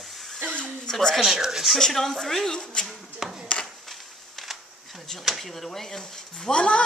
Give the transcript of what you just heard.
So just kind of push it on through. Kind of gently peel it away, and voila!